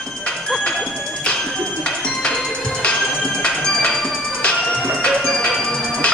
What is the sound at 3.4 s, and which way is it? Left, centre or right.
Music, centre.